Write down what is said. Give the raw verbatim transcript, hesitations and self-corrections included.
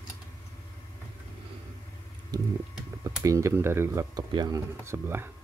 Ini dapat pinjam dari laptop yang sebelah.